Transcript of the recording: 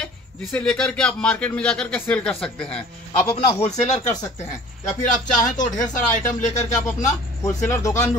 जिसे लेकर के आप मार्केट में जाकर के सेल कर सकते हैं, आप अपना होलसेलर कर सकते हैं, या फिर आप चाहें तो ढेर सारा आइटम लेकर के आप अपना होलसेलर दुकान भी।